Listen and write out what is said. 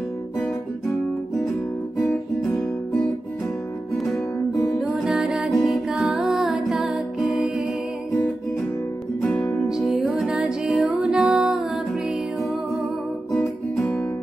বলো না রাধিকা তাকে, যেও না যেও না প্রিয়।